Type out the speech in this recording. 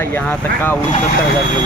यहाँ तक का 69,000 किलोमीटर।